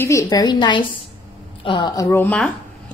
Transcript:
Give it very nice aroma.